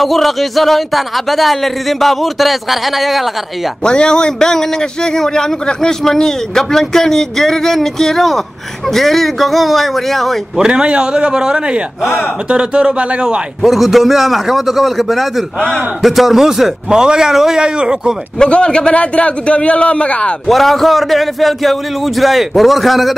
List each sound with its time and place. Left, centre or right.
0.0 s speech: centre
3.8 s a man's voice: centre
10.6 s a man's voice: centre
13.6 s a man's voice: centre
18.4 s a man's voice: centre
20.4 s speech: centre